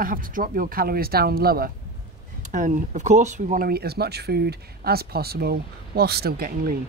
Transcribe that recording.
Have to drop your calories down lower. And of course, we want to eat as much food as possible while still getting lean.